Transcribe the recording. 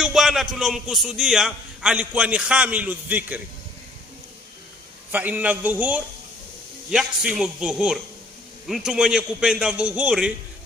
Bwana tunaomkusudia alikuwa ni khamilu dhikri. Fa inna dhuhur yaksimu dhuhur, mtu mwenye kupenda dhuhuri.